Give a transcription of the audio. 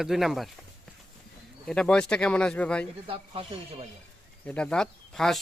দুই নাম্বার। এটা বয়সটা কেমন আসবে ভাই? এটা দাঁত ফাঁস হয়ে গেছে ভাইয়া। এটা দাঁত ফাঁস।